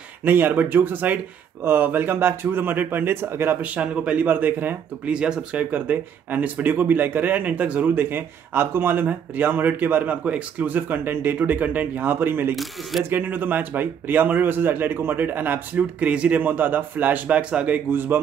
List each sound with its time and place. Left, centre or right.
0.2 s speech: right
5.1 s speech: centre
17.8 s speech: right